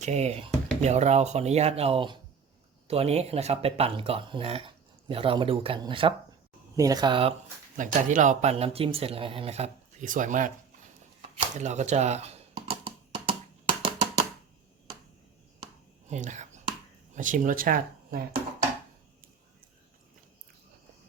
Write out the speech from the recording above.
เค เดี๋ยวเราขออนุญาตเอา ตัวนี้นะครับ ไปปั่นก่อนนะ เดี๋ยวเรามาดูกันนะครับ นี่นะครับ หลังจากที่เราปั่นน้ำจิ้มเสร็จแล้วเห็นไหมครับ สีสวยมาก เดี๋ยวเราก็จะ นี่นะครับ มาชิมรสชาตินะ